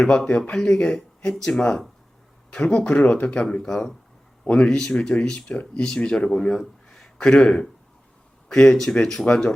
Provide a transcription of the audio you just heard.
결박되어 팔리게 했지만 결국 그를 어떻게 합니까? 오늘 21절, 20절, 22절에 보면 그를 그의 집의 주관자로